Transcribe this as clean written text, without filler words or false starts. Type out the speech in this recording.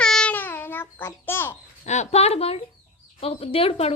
ఒక్కతే. పాడు పాడు, ఒక దేవుడు పాడు.